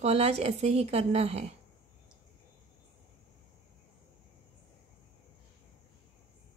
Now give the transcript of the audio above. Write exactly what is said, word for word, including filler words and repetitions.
Collage ऐसे ही करना है।